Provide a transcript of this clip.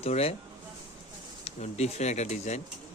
ভিতরে ডিফারেন্ট একটা ডিজাইন।